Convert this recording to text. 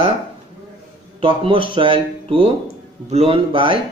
Topmost soil to blown by.